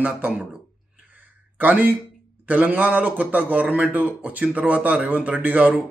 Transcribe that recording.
అన్న తమ్ముడు. కానీ తెలంగాణలో కొత్త గవర్నమెంట్ వచ్చిన తర్వాత రేవంత్ రెడ్డి గారు.